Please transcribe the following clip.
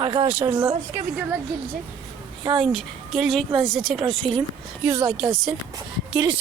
Arkadaşlar Başka videolar gelecek. Yani gelecek, ben size tekrar söyleyeyim. 100 like gelsin. Gelirse.